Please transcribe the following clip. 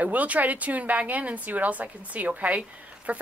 I will try to tune back in and see what else I can see, okay? For